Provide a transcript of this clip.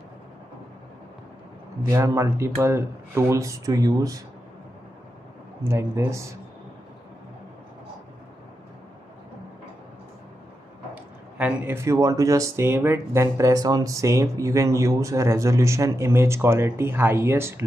There are multiple tools to use like this. And if you want to just save it, then press on save. You can use a resolution, image quality, highest,